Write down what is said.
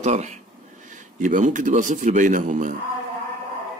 طرح، يبقى ممكن تبقى صفر بينهما.